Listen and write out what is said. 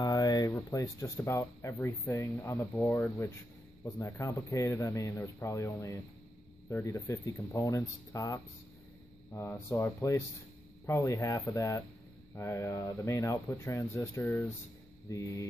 I replaced just about everything on the board, which wasn't that complicated. I mean, there was probably only 30 to 50 components tops. So I replaced probably half of that. The main output transistors, the